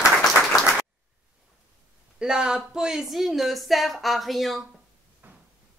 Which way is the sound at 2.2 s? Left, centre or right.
Centre.